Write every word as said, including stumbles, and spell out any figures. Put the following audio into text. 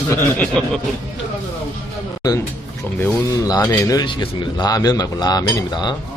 좀 매운 라멘을 시켰습니다. 라면 말고 라멘입니다.